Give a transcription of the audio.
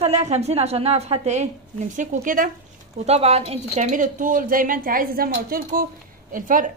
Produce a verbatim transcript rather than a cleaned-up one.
خليها خمسين عشان نعرف حتى إيه نمسكه كده. وطبعا انت بتعملي الطول زي ما انت عايزه، زي ما قلت لكم الفرق.